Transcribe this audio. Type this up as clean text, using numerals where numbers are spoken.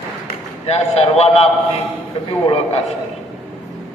त्या सर्वांना आपली कमी ओळख असेल.